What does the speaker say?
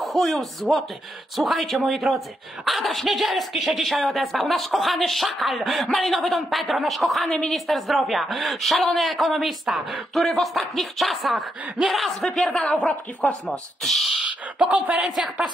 Chuju złoty. Słuchajcie, moi drodzy, Adaś Niedzielski się dzisiaj odezwał, nasz kochany szakal, malinowy Don Pedro, nasz kochany minister zdrowia, szalony ekonomista, który w ostatnich czasach nieraz wypierdalał wrotki w kosmos. Trz, po konferencjach.